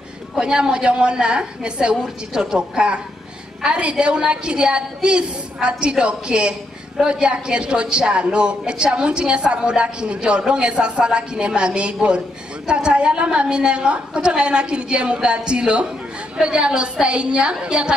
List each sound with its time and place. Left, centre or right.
0.4 s a woman's voice: right